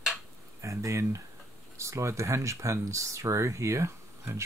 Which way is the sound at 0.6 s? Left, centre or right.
Right.